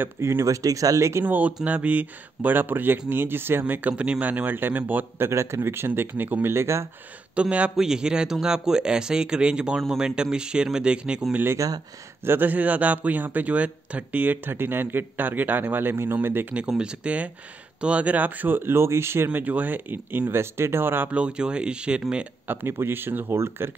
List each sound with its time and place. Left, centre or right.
0.0 s speech: right
1.2 s a man's voice: right
5.3 s speech: right
7.3 s a man's voice: centre
11.5 s speech: right
12.3 s a man's voice: right
16.5 s a man's voice: centre; by 19.3 s right
19.3 s a man's voice: right
21.1 s a man's voice: centre
22.5 s speech: right